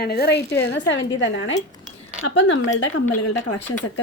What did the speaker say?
ഇത് റേറ്റ് വരുന്നത് 70 തന്നെയാണ്. അപ്പം നമ്മളുടെ കമ്മലുകളുടെ കളക്ഷൻസ് ഒക്കെ.